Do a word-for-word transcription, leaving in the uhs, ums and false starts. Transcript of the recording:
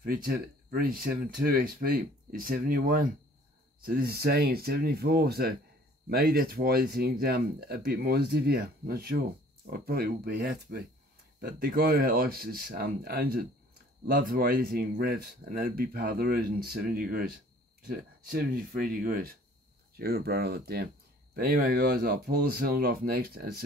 three seven two X P is seventy-one. So this is saying it's seventy-four, so maybe that's why this thing's um, a bit more zippier. Not sure. Or it probably will be, have to be. But the guy who likes this, um, owns it, loves the way this thing revs, and that'd be part of the reason, seventy degrees. seventy-three degrees. So you got to blow that down. But anyway, guys, I'll pull the cylinder off next and see.